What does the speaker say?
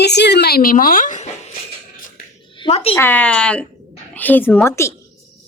This is my Mimo Moti. And his Moti.